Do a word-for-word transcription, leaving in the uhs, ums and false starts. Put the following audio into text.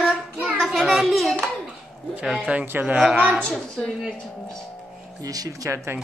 Burada Fenerliyim. Kertenkele. Orhan çıktı. Çıkmış. Yeşil kertenkele.